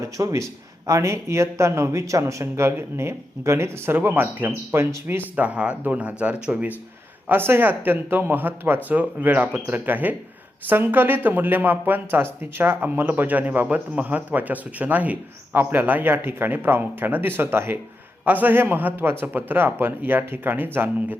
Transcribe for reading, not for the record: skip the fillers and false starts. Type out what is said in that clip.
24 आणि इयत्ता नववीच्या अनुषंगाने गणित सर्व माध्यम 25/10/2024 असं हे अत्यंत महत्त्वाचं वेळापत्रक आहे. संकलित मूल्यमापन चाचणीच्या अंमलबजावणीबाबत महत्त्वाच्या सूचनाही आपल्याला या ठिकाणी प्रामुख्यानं दिसत आहे. असं हे महत्त्वाचं पत्र आपण या ठिकाणी जाणून घेतलं.